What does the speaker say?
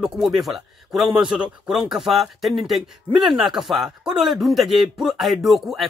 Be kumoo bee fo la. Kuraŋo maŋ soto, kuraŋo ka faa, teŋ niŋ teŋ. Miŋ na a ka faa, kodoo le dunta jee puru a ye dookuu, a ye